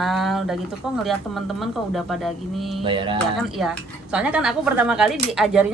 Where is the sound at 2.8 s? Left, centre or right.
Centre.